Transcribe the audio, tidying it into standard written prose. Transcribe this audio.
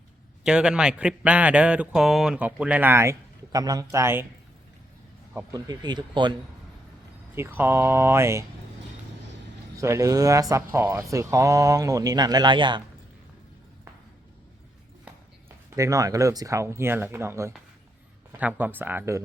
เจอกันใหม่คลิปหน้าเด้อทุกคน ขอบคุณหลายๆ ทุกกำลังใจ ขอบคุณพี่ๆ ทุกคนที่คอยช่วยเหลือซัพพอร์ตซื้อของโน่นนี่นั่นหลายๆ อย่าง เด็กน้อยก็เริ่มสิเข้าโรงเรียนแล้วพี่น้องเอ้ย มาทำความสะอาดเดิ่น